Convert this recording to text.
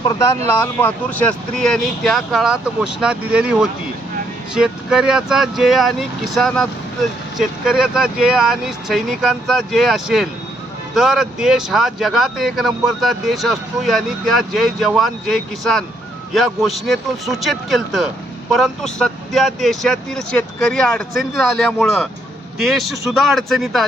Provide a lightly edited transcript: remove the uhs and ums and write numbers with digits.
प्रधान लाल बहादूर शास्त्री यांनी त्या काळात घोषणा दिलेली होती, शेतकऱ्याचा जय आणि सैनिकांचा जय असेल तर देश हा जगात एक नंबरचा देश असतो. यांनी त्या जय जवान जय किसान या घोषणेतून सूचित केलं. परंतु सध्या देशातील शेतकरी अडचणीत आल्यामुळं देशसुद्धा अडचणीत आले.